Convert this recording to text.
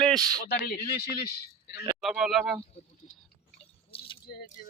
ইলিশ। ইলিশ ইলিশ। লাফাও লাফাও।